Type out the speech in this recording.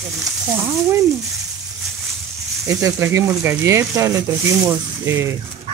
Ah, bueno. Este trajimos galletas, le trajimos.